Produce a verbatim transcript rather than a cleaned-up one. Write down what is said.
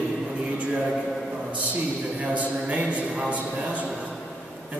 On the Adriatic uh, Sea that has the remains of the House of Nazareth. And